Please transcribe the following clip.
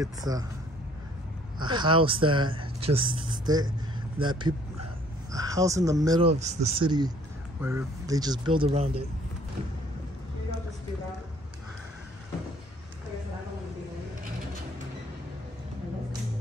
It's a house that just that people, a house in the middle of the city where they just build around it. Maybe I'll just do that. Like I said, I don't want to be late.